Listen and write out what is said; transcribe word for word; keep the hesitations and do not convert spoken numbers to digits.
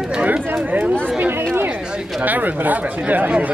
Aaron. Yeah.